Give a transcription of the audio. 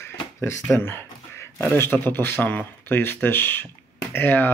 To jest ten. A reszta to to samo. To jest też EA.